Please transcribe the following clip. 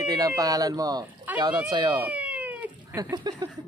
Ang pangalan mo. Shoutout sa'yo.